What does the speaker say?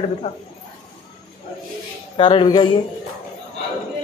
बिका? क्या रेट बिका ये?